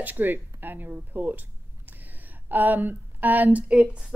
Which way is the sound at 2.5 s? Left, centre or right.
Right.